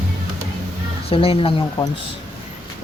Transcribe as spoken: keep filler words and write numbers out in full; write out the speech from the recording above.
So, yun lang yung cons.